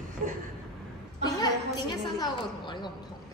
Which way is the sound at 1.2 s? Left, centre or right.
Centre.